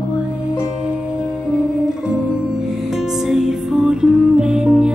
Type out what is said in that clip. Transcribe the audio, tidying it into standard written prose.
Quên giây phút bên nhau.